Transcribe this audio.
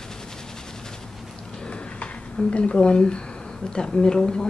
I'm gonna go in with that middle one.